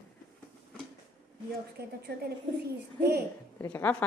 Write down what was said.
Dios, qué tocho te le pusiste. Pero que haga.